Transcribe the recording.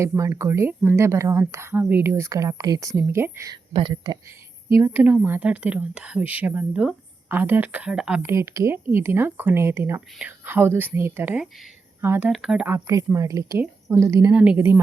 ಮಾಡ್ಕೊಳ್ಳಿ, ಮುಂದೆ ಬರುವಂತಹ ವೀಡಿಯೋಸ್ಗಳ ಅಪ್ಡೇಟ್ಸ್ ನಿಮಗೆ ಬರುತ್ತೆ. ಇವತ್ತು ನಾವು ಮಾತಾಡ್ತಿರುವಂತಹ ವಿಷಯ ಬಂದು ಆಧಾರ್ ಕಾರ್ಡ್ ಅಪ್ಡೇಟ್ಗೆ ಈ ದಿನ ಕೊನೆಯ ದಿನ. ಹೌದು ಸ್ನೇಹಿತರೆ, ಆಧಾರ್ ಕಾರ್ಡ್ ಅಪ್ಡೇಟ್ ಮಾಡಲಿಕ್ಕೆ ಒಂದು ದಿನನ ನಿಗದಿ.